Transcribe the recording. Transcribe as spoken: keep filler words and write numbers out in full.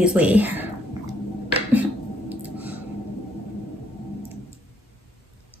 Easily.